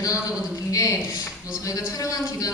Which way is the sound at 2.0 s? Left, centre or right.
Left.